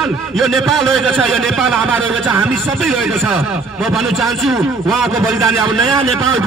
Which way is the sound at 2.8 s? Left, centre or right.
Centre.